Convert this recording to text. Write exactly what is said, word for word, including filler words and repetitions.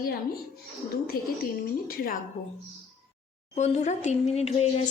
আমি দু থেকে তিন মিনিট রাখবো। বন্ধুরা, তিন মিনিট হয়ে গেছে।